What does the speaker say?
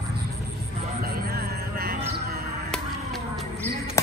Chuẩn bị nó ra.